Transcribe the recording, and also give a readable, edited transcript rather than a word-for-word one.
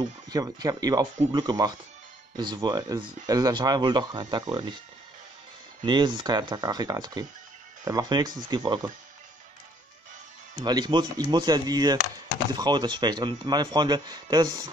Ich hab eben auf gut Glück gemacht. Es ist anscheinend wohl doch kein Attacke, oder nicht? Nee, es ist kein Attacke. Ach, egal, ist okay. Dann mach wenigstens Giftwolke. Weil ich muss ja diese Frau das schwächen. Und meine Freunde, das ist